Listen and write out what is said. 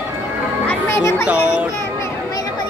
और मेरे को